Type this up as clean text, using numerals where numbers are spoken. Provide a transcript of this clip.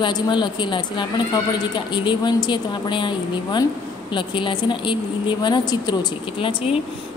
બાજુમાં લખેલા છે, એટલે આપણને ખબર પડે છે કે આ 11 છે, તો આપણે આ 11 લખેલા છે ને એ 11 જ ચિત્રો છે. કેટલા છે?